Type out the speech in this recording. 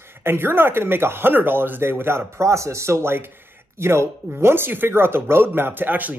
And you're not going to make $100 a day without a process. So like, you know, once you figure out the roadmap to actually